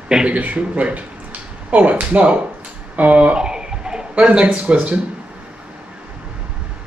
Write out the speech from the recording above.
Big issue, right? All right, now, my next question.